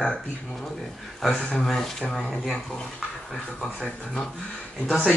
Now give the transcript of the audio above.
Atismo, ¿no? Que a veces se me lían con estos conceptos, ¿no? Entonces.